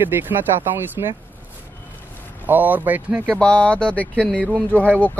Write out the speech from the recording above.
देखना चाहता हूँ इसमें। और बैठने के बाद देखिए नीरूम जो है वो।